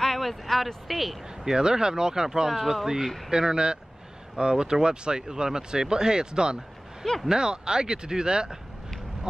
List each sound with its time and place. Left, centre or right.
0.0 s speech: centre
1.4 s speech: centre
3.3 s speech: centre